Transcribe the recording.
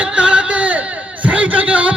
দাঁড়াতে সেইটাকে।